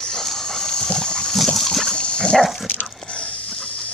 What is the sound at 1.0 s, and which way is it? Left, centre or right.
Pig, left.